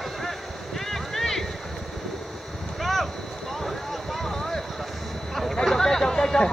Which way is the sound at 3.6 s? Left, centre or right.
Centre.